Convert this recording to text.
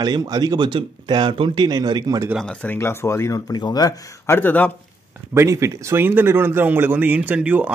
அதிகபட்சம் 29 வரைக்கும் எடுக்கிறாங்க, சரிங்களா? ஸோ அதையும் நோட் பண்ணிக்கோங்க. அடுத்ததாக பெனிஃபிட். ஸோ இந்த நிறுவனத்தில் உங்களுக்கு வந்து இன்சென்டிவ்.